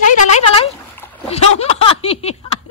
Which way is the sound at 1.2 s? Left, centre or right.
Centre.